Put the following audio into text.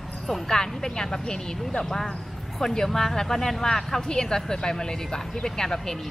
สงกรานต์ที่เป็นงานประเพณีที่แบบว่าคนเยอะมากแล้วก็แน่นมากเท่าที่เอ็นจอยเคยไปมาเลยดีกว่า ที่เป็นงานประเพณี